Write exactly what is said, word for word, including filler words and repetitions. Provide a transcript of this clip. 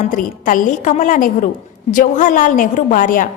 మంత్రి. తల్లి కమలా నెహ్రూ, జవహర్లాల్ నెహ్రూ భార్య.